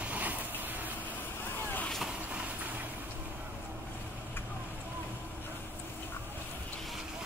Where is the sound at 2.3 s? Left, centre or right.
Centre.